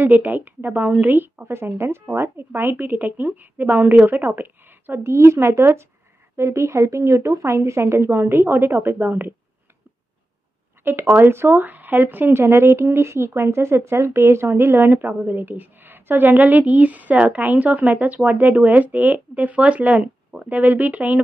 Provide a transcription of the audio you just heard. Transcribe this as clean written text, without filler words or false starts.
Detect the boundary of a sentence, or it might be detecting the boundary of a topic. So these methods will be helping you to find the sentence boundary or the topic boundary. It also helps in generating the sequences itself based on the learned probabilities. So generally these kinds of methods, what they do is they first learn. They will be trained.